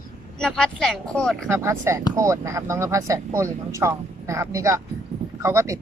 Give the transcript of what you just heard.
นภัสแสงโคตร นภัสแสนโคตรนะครับ น้องนภัสแสนโคตรหรือน้องชองนะครับ นี่ก็ เขาก็ติด